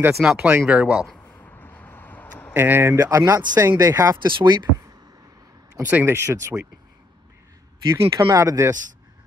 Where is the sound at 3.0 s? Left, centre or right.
Right.